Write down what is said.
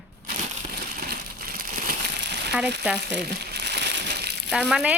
আরেকটা আছে, তার মানে।